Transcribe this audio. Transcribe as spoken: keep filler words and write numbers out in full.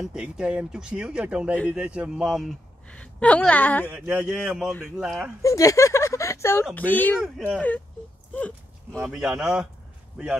Anh tiện cho em chút xíu vô trong đây đi để cho mom. Không là. Yeah, yeah, mom đừng la. So cute. Yeah. Mà bây giờ nó bây giờ.